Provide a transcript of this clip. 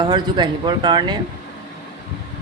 যুগ আহিবৰ কাৰণে।